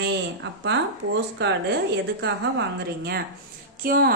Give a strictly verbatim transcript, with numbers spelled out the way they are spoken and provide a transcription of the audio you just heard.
அப்பா post card எதுக்காக வாங்குறீங்க? क्यों?